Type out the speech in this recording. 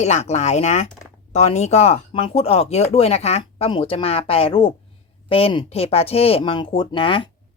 หลากหลายนะ ตอนนี้ก็มังคุดออกเยอะด้วยนะคะป้าหมูจะมาแปรรูปเป็นเทปาเช่มังคุดนะ